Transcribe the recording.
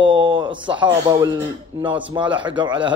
الصحابة والناس ما لحقوا على.